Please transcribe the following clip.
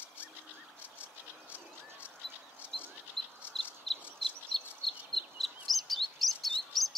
(no speech)